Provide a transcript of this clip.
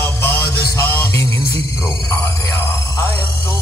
बादशाह B music pro आ गया। I am.